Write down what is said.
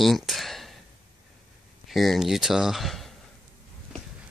Here in Utah.